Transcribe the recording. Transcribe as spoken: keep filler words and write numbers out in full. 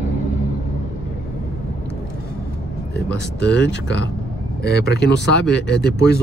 É bastante carro. É, pra quem não sabe, é depois do